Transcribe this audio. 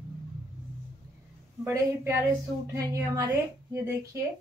बड़े ही प्यारे सूट हैं ये हमारे, ये देखिए।